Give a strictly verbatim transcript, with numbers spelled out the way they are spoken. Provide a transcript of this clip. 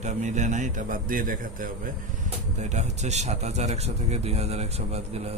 এটা মিলে নাই, এটা বাদ দিয়ে দেখাতে হবে। তো এটা হচ্ছে সাত হাজার একশো থেকে দুই হাজার একশো বাদ গেলে।